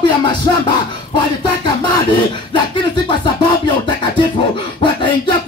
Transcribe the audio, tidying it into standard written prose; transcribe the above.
Ya mashamba, walitaka mali, lakini si kwa sababu ya utakatifu. Wataingia.